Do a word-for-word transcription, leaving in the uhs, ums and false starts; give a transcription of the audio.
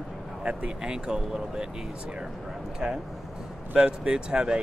at the ankle a little bit easier, okay? Both boots have a